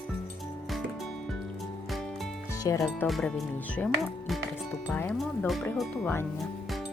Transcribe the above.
Ще раз добре вимішуємо і приступаємо до приготування.